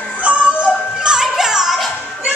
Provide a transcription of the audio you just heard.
Oh my God!